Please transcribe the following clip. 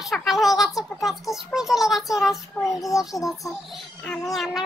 সকাল হয়ে গেছে, পুটু আজকে স্কুল চলে গেছে, ওরা স্কুল দিয়ে ফিরেছে। আমি আমার